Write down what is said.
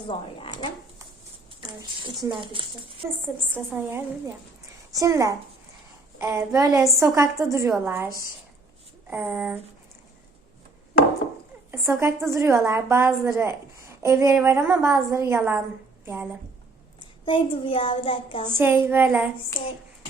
Zor yani. Evet, içinden peki. Nasıl istersen yer mi ya? Şimdi böyle sokakta duruyorlar. Sokakta duruyorlar. Bazıları evleri var ama bazıları yalan yani. Neydi bu ya, bir dakika. Şey böyle. Şey.